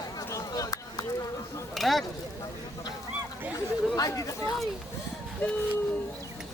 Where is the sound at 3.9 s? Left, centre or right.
Left.